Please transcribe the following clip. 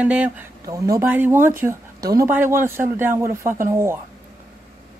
Damn, don't nobody want you. Don't nobody want to settle down with a fucking whore.